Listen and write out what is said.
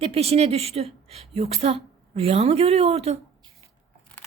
Peşine düştü. Yoksa rüya mı görüyordu?